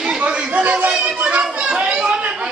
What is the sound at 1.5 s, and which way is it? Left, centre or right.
Children playing, centre.